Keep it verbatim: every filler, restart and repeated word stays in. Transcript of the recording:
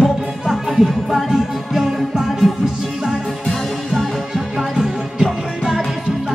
봄바지, 봄바지, 여름바지, 부시바지, 가을바지, 청바지, 겨울바지, 숨바지.